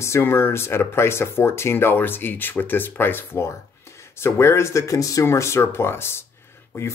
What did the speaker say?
Consumers at a price of $14 each with this price floor. So where is the consumer surplus? Well, you